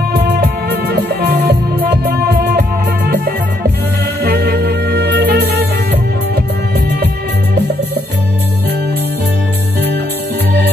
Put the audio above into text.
(no speech)